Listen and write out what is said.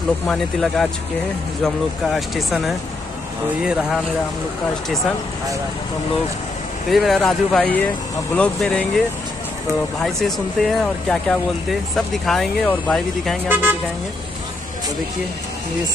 लोकमान्य तिलक आ चुके हैं, जो हम लोग का स्टेशन है। तो ये रहा मेरा हम लोग का स्टेशन। तो हम लोग, तो ये मेरा राजू भाई है, अब ब्लॉग में रहेंगे तो भाई से सुनते हैं और क्या क्या बोलते हैं सब दिखाएंगे, और भाई भी दिखाएंगे, हम भी दिखाएंगे। तो देखिए ये।